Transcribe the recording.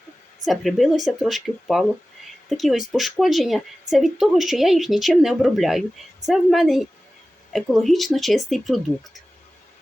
Це прибилося, трошки впало. Такі ось пошкодження — це від того, що я їх нічим не обробляю. Це в мене екологічно чистий продукт.